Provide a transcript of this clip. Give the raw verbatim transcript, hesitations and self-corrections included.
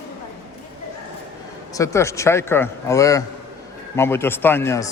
Це теж чайка, але, мабуть, остання.